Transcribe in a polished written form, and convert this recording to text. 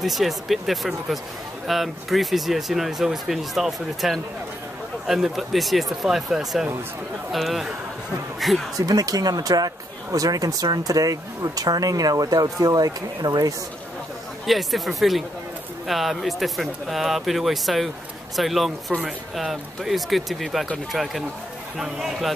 This year's a bit different because previous years, you know, it's always been you start off with a 10, but this year's the 5 first, so I don't know. So you've been the king on the track. Was there any concern today returning, you know, what that would feel like in a race? Yeah, it's a different feeling. It's different. I've been away so long from it, but it's good to be back on the track, and you know, I'm glad.